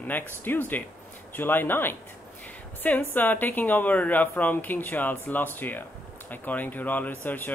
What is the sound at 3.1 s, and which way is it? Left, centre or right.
Speech, left.